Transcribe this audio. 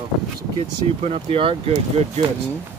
Some kids see you putting up the art. Good, good, good.